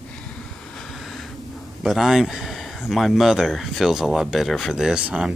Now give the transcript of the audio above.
But my mother feels a lot better for this. I'm